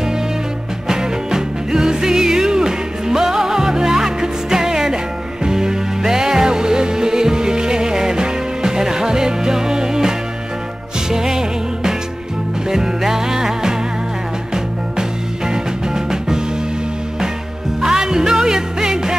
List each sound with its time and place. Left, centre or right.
0.8 s music: centre
17.8 s music: centre